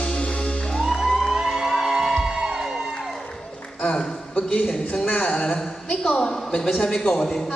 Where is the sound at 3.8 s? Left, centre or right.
Left.